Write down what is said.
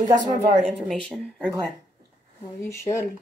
We got some of our information. Or go ahead. Well, you should.